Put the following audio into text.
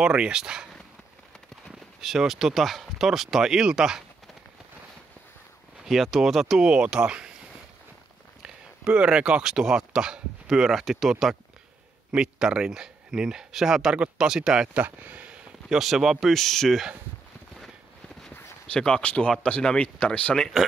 Morjesta. Se olisi torstai-ilta. Ja pyöreä 2000 pyörähti mittarin. Niin sehän tarkoittaa sitä, että jos se vaan pysyy se 2000 siinä mittarissa, niin.